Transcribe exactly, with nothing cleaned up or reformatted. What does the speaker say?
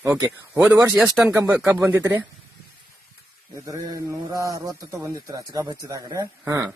Okay, ಹೋದ ವರ್ಷ ಎಷ್ಟ್ ಟನ್ ಕಬ್ಬ ಕಬ್ಬ್ ಬಂದಿತ್ರಿ? ಇದ್ರಿ ನೂರ ಅರವತ್ತು ಬಂದಿತ್ರಿ ಅಚಕ ಬಚ್ಚಿದಾಗ ರೀ. ಹಾ.